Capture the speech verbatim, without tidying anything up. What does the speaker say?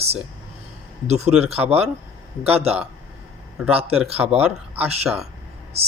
দুপুরের খাবার গাদা, রাতের খাবার আশা।